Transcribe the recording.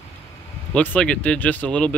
Looks like it did just a little bit.